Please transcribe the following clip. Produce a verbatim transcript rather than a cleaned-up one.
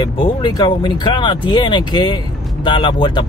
República Dominicana tiene que dar la vuelta.